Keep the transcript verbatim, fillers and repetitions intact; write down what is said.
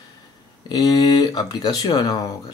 Eh, aplicación, vamos a buscar.